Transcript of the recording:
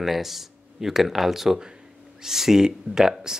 You can also see the